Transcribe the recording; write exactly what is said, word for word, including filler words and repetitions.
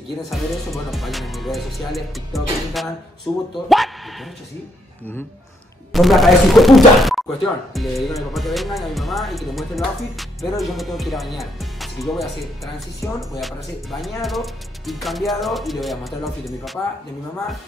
Si quieren saber eso, bueno, vayan a mis redes sociales, TikTok, Instagram, subo todo. ¿What? ¿El perro hecho así? Uh-huh. No me aparece, hijo de puta. Cuestión, le digo a mi papá que venga y a mi mamá y que le muestre el outfit, pero yo me tengo que ir a bañar. Así que yo voy a hacer transición, voy a aparecer bañado y cambiado y le voy a mostrar el outfit de mi papá, de mi mamá.